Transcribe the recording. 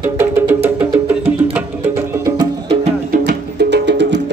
(no speech)